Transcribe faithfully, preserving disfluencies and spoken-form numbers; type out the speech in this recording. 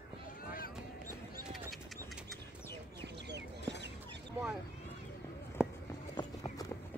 More.